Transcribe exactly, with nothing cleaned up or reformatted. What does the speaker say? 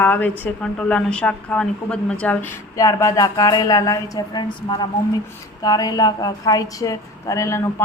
આવે છે. કંટોલાનું શાક ખાવાની ખૂબ જ મજા આવે. ત્યારબાદ આ કારેલા લાવી છે ફ્રેન્ડ્સ, મારા મમ્મી કારેલા ખાય છે. કારેલાનું.